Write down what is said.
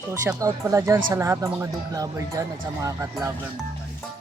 So shout out pala dyan sa lahat ng mga dog lover dyan at sa mga cat lover, mga pare.